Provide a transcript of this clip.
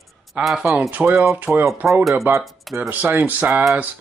iPhone 12, 12 Pro, they're the same size.